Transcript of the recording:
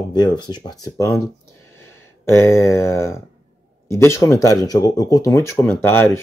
Ver vocês participando. E deixe comentários, gente. Eu curto muitos comentários.